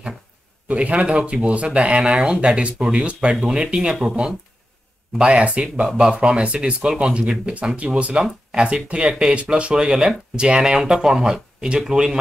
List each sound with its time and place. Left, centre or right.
0.7 s speech: right
7.5 s speech: right; by 12.2 s centre